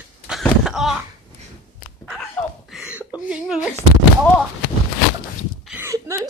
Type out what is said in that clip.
Oh. Ow. I'm getting molested. Oh. No.